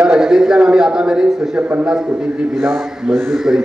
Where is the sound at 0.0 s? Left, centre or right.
Right.